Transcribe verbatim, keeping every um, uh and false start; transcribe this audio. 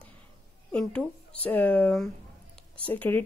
Into credit.